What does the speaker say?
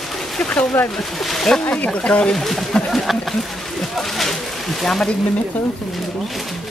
Ik heb geld bij me. Hey, dag Karin. Ja, maar ik ben met foto.